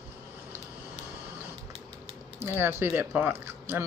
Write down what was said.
Yeah, I see that part.